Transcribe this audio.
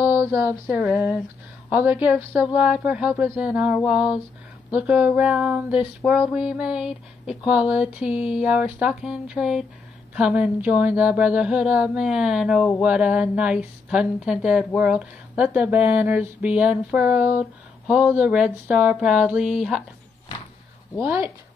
Of Syrinx. All the gifts of life are held within our walls. Look around this world we made, equality our stock and trade. Come and join the brotherhood of man. Oh, what a nice, contented world. Let the banners be unfurled. Hold the red star proudly high. What?